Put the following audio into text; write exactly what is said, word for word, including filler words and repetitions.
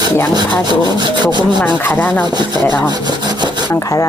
양파도 조금만 갈아 넣어주세요. 갈아.